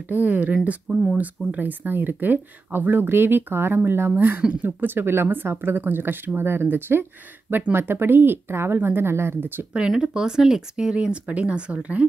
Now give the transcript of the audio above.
2 spoon 3 spoon rice தான் இருக்குது. அவ்வளோ கிரேவி காரம் இல்லாமல் உப்பு சப்பு இல்லாமல் சாப்பிட்றது கொஞ்சம் கஷ்டமாக தான் இருந்துச்சு. பட் மற்றபடி ட்ராவல் வந்து நல்லா இருந்துச்சு. அப்புறம் என்னோடய பர்சனல் எக்ஸ்பீரியன்ஸ் படி நான் சொல்கிறேன்.